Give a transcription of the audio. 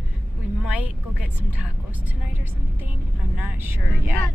We might go get some tacos tonight or something. I'm not sure yet.